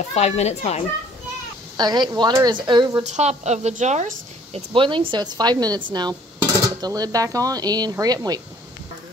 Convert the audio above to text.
A 5-minute time. Okay, water is over top of the jars. It's boiling, so it's 5 minutes now. Put the lid back on and hurry up and wait.